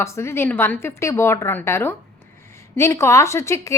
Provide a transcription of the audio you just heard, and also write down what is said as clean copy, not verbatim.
వస్తుంది. దీన్ని 150 బార్డర్ అంటారు. దీని కాస్ట్ వచ్చి